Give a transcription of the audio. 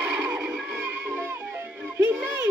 He